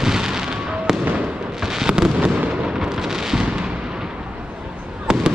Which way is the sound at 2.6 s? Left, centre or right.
Centre.